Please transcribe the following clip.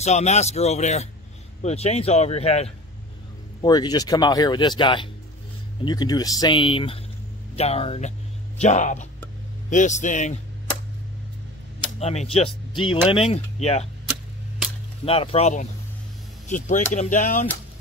Saw a massacre over there with a chainsaw over your head. Or you could just come out here with this guy and you can do the same darn job. This thing, I mean, just delimbing, yeah, not a problem. Just breaking them down.